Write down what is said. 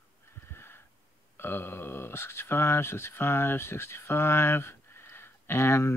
65, 65, 65, and